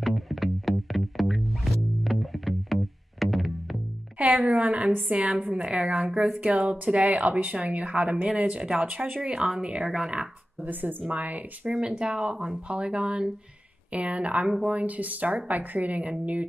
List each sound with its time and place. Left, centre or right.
0.0 s music: centre
4.2 s a woman's voice: right
10.6 s a woman's voice: right
11.7 s a woman's voice: centre